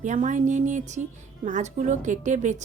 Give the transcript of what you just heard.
মাছ নিয়ে নিয়েছি। মাছগুলো কেটে বেছে।